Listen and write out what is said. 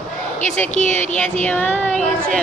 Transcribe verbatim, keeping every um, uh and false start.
You're so cute. Yes, you are. You're so